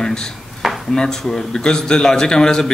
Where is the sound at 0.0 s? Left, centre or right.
Centre.